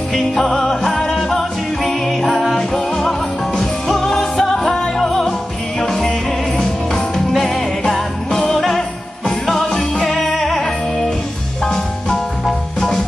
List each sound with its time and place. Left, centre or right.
0.3 s music: centre
7.3 s jingle bell: centre
9.3 s music: centre